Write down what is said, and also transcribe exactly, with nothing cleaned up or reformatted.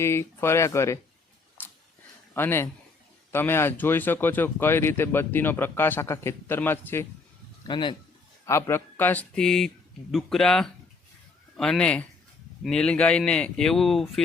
ફર્યા કરે. અને તમે આ જોઈ શકો છો કઈ રીતે બત્તીનો પ્રકાશ આખા ખેતરમાં જ છે અને આ પ્રકાશથી ડુકરા અને નીલગાયને એવું.